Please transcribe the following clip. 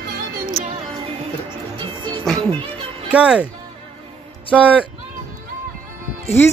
Okay, so he's